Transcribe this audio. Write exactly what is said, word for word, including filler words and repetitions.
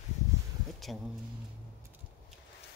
うちゃん。